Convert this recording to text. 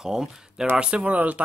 Home. There are several